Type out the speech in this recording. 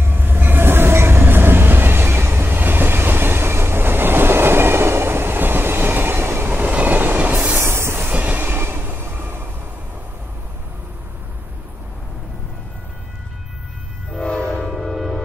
(no speech)